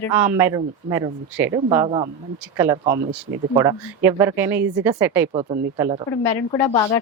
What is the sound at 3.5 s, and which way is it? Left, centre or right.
Speech, centre.